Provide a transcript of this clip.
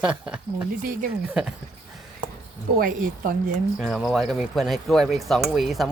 มูลนิธิก็มึง กล้วยอีกตอนเย็น เมื่อวานก็มีเพื่อนให้กล้วยไปอีก2 หวี3